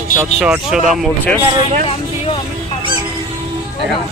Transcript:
700-800 দাম বলছে।